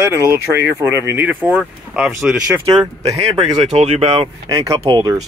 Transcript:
And a little tray here for whatever you need it for. Obviously the shifter, the handbrake as I told you about, and cup holders.